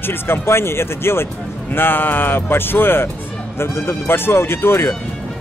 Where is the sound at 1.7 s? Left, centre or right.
Left.